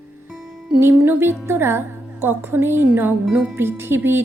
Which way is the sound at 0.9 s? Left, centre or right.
Right.